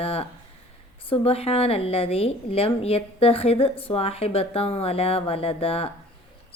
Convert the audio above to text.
സുബ്ഹാനല്ലദീ ലം യത്തഖിദ് സ്വാഹിബത്തൻ വലാ വലദ.